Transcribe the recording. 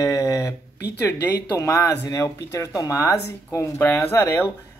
Peter J. Tomasi, né? O Peter Tomasi com o Brian Azzarello.